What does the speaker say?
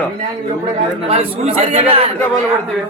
వాళ్ళు చూశారు కదా. దెబ్బలు కొడుతీవి.